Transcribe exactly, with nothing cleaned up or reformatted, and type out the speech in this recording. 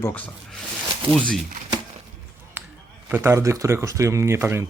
Boxa. Uzi. Petardy, które kosztują, nie pamiętam.